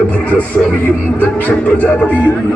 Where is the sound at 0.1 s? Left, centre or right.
Left.